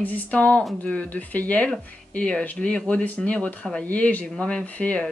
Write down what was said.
Existant de Fayel et je l'ai redessiné, retravaillé. J'ai moi-même fait